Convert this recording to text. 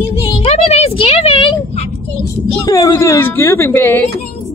Happy Thanksgiving! Happy Thanksgiving, babe.